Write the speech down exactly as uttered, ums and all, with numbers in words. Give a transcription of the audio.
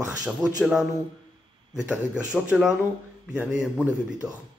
המחשבות שלנו ואת הרגשות שלנו בענייני אמונה וביטחון.